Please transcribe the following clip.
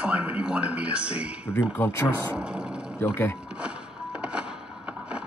Find what you wanted me to see. Dream Contrast. Ok.